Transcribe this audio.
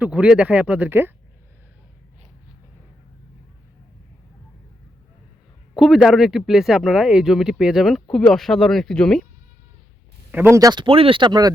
একটু ঘুরিয়ে দেখাই আপনাদেরকে। খুবই দারুণ একটি প্লেসে আপনারা এই জমিটি পেয়ে যাবেন। খুবই অসাধারণ একটি জমি এবং জাস্ট পরিবেশটা আপনারা।